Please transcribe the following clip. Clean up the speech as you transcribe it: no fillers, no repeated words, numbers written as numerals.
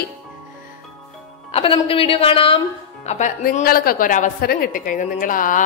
അപ്പൊ നമുക്ക് വീഡിയോ കാണാം. അപ്പൊ നിങ്ങൾക്കൊക്കെ ഒരു അവസരം കിട്ടിക്കഴിഞ്ഞാൽ നിങ്ങൾ